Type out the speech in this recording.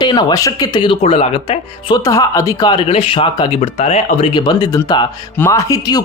ವಶಕ್ಕೆ ತೆಗೆದುಕೊಳ್ಳಲಾಗುತ್ತೆ. ಸ್ವತಃ ಅಧಿಕಾರಿಗಳೇ ಶಾಕ್ ಆಗಿ ಬಿಡ್ತಾರೆ. ಅವರಿಗೆ ಬಂದಿದ್ದಂತ ಮಾಹಿತಿಯು.